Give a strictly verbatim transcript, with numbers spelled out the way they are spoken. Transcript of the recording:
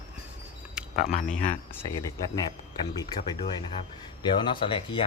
ประมาณนี้ฮะ ใส่เหล็กรัดแหนบกันบิดเข้าไปด้วยนะครับ เดี๋ยวน็อตสแลกที่ยาว